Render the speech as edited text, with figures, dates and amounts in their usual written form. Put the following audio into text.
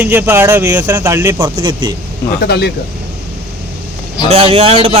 Inch ഇപ്പൊ അവിടെ വികസനം തള്ളി പുറത്തേക്ക് എത്തി. ഇവിടെ അധികാരിയോട്.